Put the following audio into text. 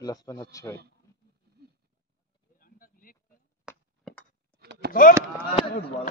Plus point হচ্ছে।